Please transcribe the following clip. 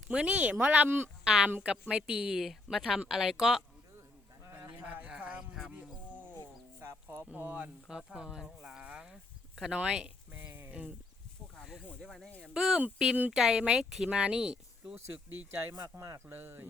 มื้อนี้หมอลำอามกับไมตรีมาทำอะไรก็ วันนี้มาถ่ายทำวิดีโอกราบขอพร ขอพร ธาตุทองหลาง ขน้อย แม่ อืม ผู้ขาบ่หูได้มาแน่ ปลื้มปิมใจไหมที่มานี่ รู้สึกดีใจมาก ๆ เลย